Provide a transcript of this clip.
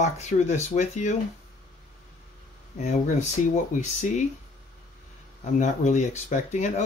Walk through this with you, and we're going to see what we see. I'm not really expecting it. Oh,